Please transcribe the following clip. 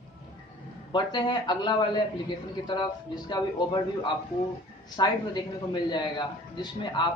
बढ़ते हैं अगला वाले एप्लीकेशन की तरफ, जिसका भी ओवरव्यू आपको साइड में देखने को मिल जाएगा, जिसमें आप।